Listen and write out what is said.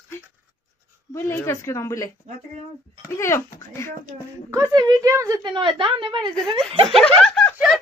བུ་ལེ་ཨི་ཀ་སྐྱོད་དང་བུ་ལེ། ཨི་ཀ་ཡོང་། ཁོ་སེ་བི་ཌིའོ་ཟེར་ཏེ་ནོ་དང་ནེ་མ་ནེ་ཟེར།